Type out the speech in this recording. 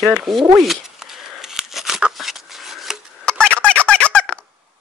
Good. Ui.